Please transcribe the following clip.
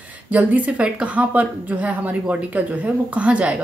जल्दी से फैट कहाँ पर जो है हमारी बॉडी का जो है वो कहाँ जाएगा।